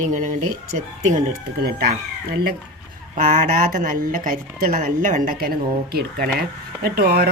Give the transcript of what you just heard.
ഇങ്ങനെ കണ്ട് ചെത്തി കണ്ട് എടുത്തിക്കണം കേട്ടോ. നല്ല പാടാത്ത നല്ല കരുത്തുള്ള നല്ല വെണ്ടക്കേനെ നോക്കിയെടുക്കണേ. എന്നിട്ട് ഓരോ.